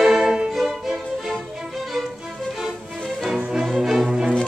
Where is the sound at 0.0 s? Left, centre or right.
Centre.